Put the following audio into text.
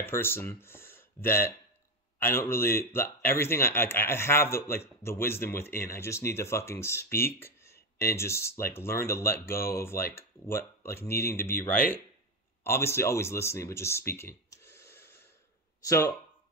Person that I don't really, everything I have the wisdom within. I just need to fucking speak and just like learn to let go of like what, like needing to be right. Obviously always listening, but just speaking. So